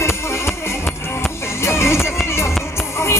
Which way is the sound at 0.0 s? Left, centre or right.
Left.